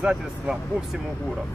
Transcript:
Обязательства по всему городу.